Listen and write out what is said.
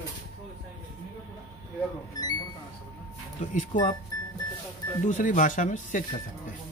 तो इसको आप दूसरी भाषा में सेट कर सकते हैं।